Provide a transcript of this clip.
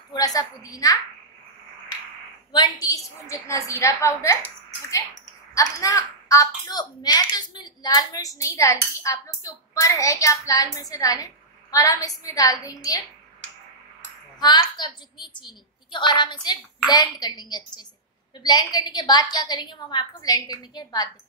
थोड़ा सा पुदीना, 1 टीस्पून जितना ज़ीरा पाउडर। ओके, अब ना आप लोग, मैं तो इसमें लाल मिर्च नहीं डाल रही, आप लोग के ऊपर है कि आप लाल मिर्च डालें। और हम इसमें डाल देंगे हाफ कप जितनी चीनी, ठीक है। और हम इसे ब्लेंड कर लेंगे अच्छे से। तो ब्लेंड करने के बाद क्या करेंगे वो हम आपको ब्लेंड करने के बाद दिखाएंगे।